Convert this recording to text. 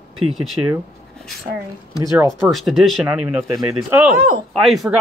Pikachu. Sorry. These are all first edition. I don't even know if they made these. Oh! I forgot.